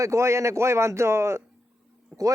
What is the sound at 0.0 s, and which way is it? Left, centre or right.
Speech, right.